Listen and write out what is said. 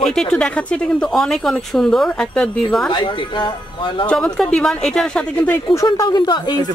এটা একটু দেখাচ্ছি, এটা কিন্তু অনেক অনেক সুন্দর একটা ডিভান, চমৎকার ডিভান। এটার সাথে কিন্তু এই কুশনটাও কিন্তু এই